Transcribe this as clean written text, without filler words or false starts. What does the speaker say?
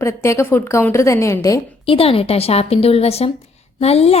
പ്രത്യേക food counter തന്നെയുണ്ട്. ഇതാണ് കേട്ടോ ഷാപ്പിന്റെ ഉൾവശം. നല്ല